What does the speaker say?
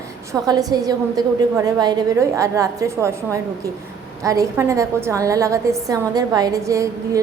সকালে সেই যে ঘুম থেকে উঠে ঘরের বাইরে বেরোই, আর রাত্রে শোয়ার সময় ঢুকি। আর এখানে দেখো জানলা লাগাতে এসছে আমাদের বাইরে যে গ্রিল।